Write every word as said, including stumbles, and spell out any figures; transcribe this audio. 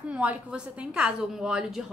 Com óleo que você tem em casa, um óleo de